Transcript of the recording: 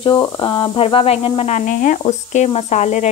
जो भरवा बैंगन बनाने हैं उसके मसाले।